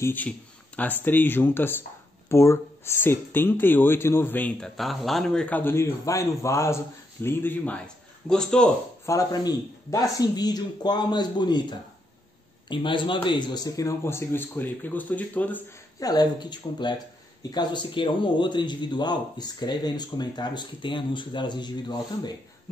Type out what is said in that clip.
Kit, as três juntas por R$ 78,90, tá? Lá no Mercado Livre, vai no vaso, lindo demais. Gostou? Fala pra mim, da Cymbidium, qual a mais bonita? E mais uma vez, você que não conseguiu escolher porque gostou de todas, já leva o kit completo. E caso você queira uma ou outra individual, escreve aí nos comentários que tem anúncio delas individual também.